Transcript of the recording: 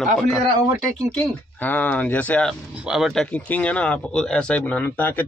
आपने जरा overtaking king. हाँ, जैसे आप ओवरटेकिंग किंग है ना, आप ऐसा ही बनाना ताकि।